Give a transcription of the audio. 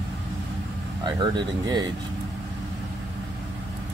I heard it engage.